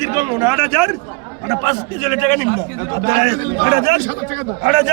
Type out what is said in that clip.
8000, 5 KG হলে টাকা নিন না আপনারা। 8000, 8000।